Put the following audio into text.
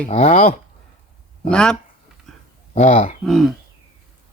เอา นับ